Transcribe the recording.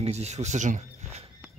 Здесь высажен.